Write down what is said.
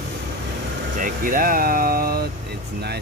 Check it out. It's nice.